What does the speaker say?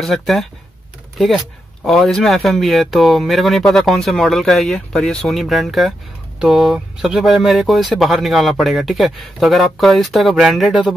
कर सकते हैं, ठीक है। और इसमें FM भी है, तो मेरे को नहीं पता कौन से मॉडल का है ये, पर ये सोनी ब्रांड का है। तो सबसे पहले मेरे को इसे बाहर निकालना पड़ेगा, ठीक है। तो अगर आपका इस तरह का ब्रांडेड है तो।